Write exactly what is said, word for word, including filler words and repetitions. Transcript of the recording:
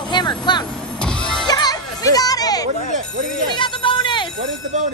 Hammer, clown. Yes, we got it. What did we get? What did we get? We got the bonus. What is the bonus?